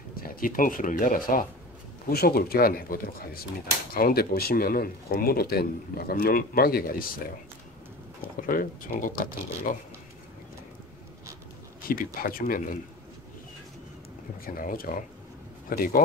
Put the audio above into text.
자, 뒤통수를 열어서 부속을 교환해 보도록 하겠습니다. 가운데 보시면은 고무로 된 마감용 마개가 있어요. 그거를 송곳 같은 걸로 깊이 파주면은 이렇게 나오죠. 그리고